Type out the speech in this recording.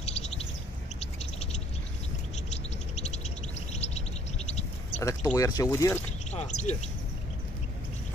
هذاك الطوير تا هو ديالك؟ آه ديالك.